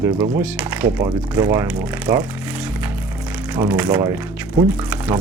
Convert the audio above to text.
Дивимось. Опа, відкриваємо так. А ну, давай, чпуньк. Нам.